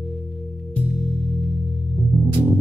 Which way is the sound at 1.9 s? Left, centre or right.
Centre.